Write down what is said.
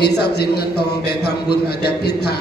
มีทรัพย์สินเงินทองแต่ทำบุญอาจจะพิธา